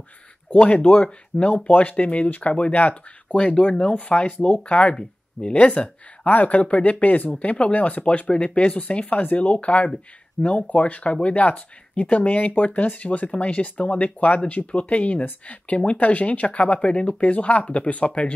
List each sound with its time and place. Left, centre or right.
0.8 s speech: left
1.6 s speech: left
3.5 s speech: left
7.2 s speech: left